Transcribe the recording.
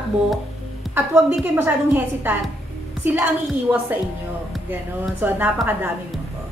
At huwag din kayo masyadong hesitant. Sila ang iiwas sa inyo. Ganon. So, napakadaming motor.